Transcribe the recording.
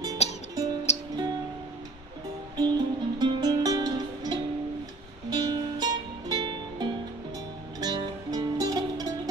(no speech)